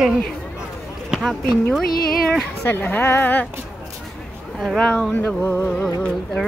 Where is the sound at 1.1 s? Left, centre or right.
Centre.